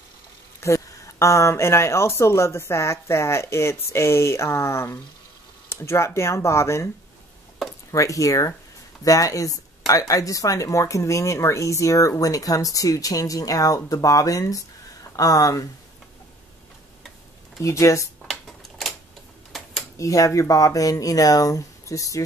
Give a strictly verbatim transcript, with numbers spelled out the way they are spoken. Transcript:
Um, and I also love the fact that it's a um, drop down bobbin right here. That is, I, I just find it more convenient, more easier when it comes to changing out the bobbins. Um, you just, you have your bobbin, you know, just your